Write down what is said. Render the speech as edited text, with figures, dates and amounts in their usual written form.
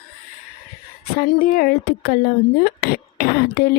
சந்திர எழுத்துக்களில் வந்து.